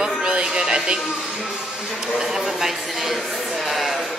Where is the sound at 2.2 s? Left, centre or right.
Centre.